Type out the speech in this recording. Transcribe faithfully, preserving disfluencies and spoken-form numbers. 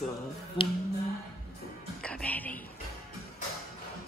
Go, baby.